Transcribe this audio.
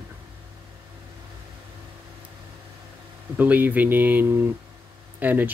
Believing in energy.